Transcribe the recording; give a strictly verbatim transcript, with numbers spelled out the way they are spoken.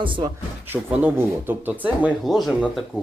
Щоб воно було. Тобто це ми ложимо на таку.